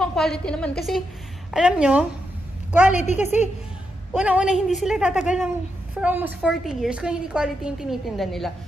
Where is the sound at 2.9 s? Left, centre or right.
Left.